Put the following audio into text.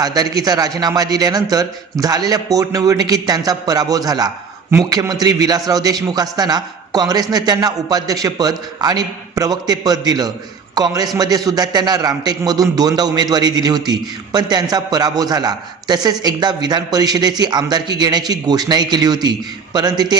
खासदारकीचा राजीनामा दिल्यानंतर झालेल्या पोटनिवडणुकीत त्यांचा पराभव झाला. मुख्यमंत्री विलासराव देशमुख असताना काँग्रेसने त्यांना उपाध्यक्षपद आणि प्रवक्तेपद दिलं. काँग्रेसमध्ये सुद्धा त्यांना रामटेकमधून दोनदा उमेदवारी दिली होती, पण त्यांचा पराभव झाला. तसेच एकदा विधान परिषदेची आमदारकी घेण्याची घोषणाही केली होती, परंतु ते